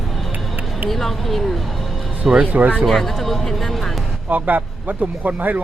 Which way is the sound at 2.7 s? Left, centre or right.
Centre.